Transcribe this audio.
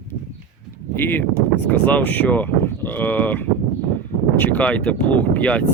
І сказав, що чекайте плуг 5.